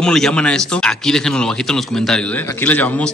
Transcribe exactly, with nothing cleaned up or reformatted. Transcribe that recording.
¿Cómo le llaman a esto? Aquí déjenoslo bajito en los comentarios, ¿eh? Aquí le llamamos.